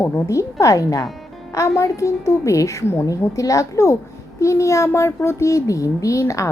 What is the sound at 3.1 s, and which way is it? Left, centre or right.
A woman's voice, left.